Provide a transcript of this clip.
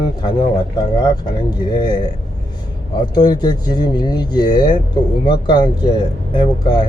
다녀왔다가 가는 길에 또 이렇게 길이 밀리기에 또 음악과 함께 해볼까.